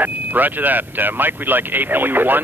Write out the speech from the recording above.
Roger that. Mike, we'd like APU 1